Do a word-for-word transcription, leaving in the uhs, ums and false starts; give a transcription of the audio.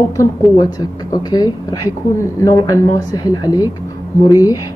موطن قوتك، okay، راح يكون نوعا ما سهل عليك، مريح.